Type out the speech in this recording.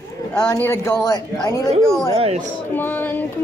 I need a Golett. I need a Golett. Nice. Come on, come